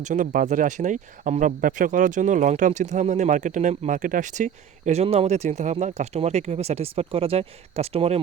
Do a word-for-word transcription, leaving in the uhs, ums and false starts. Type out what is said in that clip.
জন্য বাজারে আসি নাই। আমরা ব্যবসা করার জন্য লং টার্ম চিন্তাভাবনা নিয়ে মার্কেটে মার্কেটে আসছি। এজন্য আমাদের চিন্তাভাবনা কাস্টমারকে কীভাবে স্যাটিসফাইড করা যায়, কাস্টমারের।